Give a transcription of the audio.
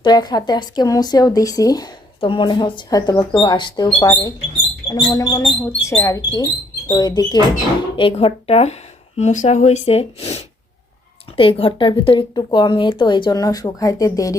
তো এক হাতে আজকে মুছেও দিছি, তো মনে হচ্ছে হয়তো বা কেউ আসতেও পারে, মানে মনে মনে হচ্ছে আর কি। তো এদিকে এই ঘরটা মুছা হয়েছে, তো এই ঘরটার ভিতর একটু কমে, তো এই জন্য শুকাইতে দেরি।